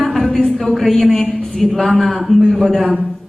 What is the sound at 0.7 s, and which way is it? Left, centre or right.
A woman's voice, centre.